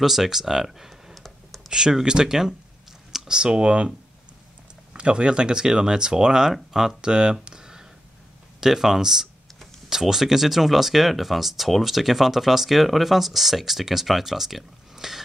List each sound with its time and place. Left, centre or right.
0.0 s speech: centre
1.1 s computer keyboard: centre
1.7 s speech: centre
4.9 s speech: right; by 7.1 s centre
7.1 s speech: right
7.4 s a sound: centre
8.5 s speech: centre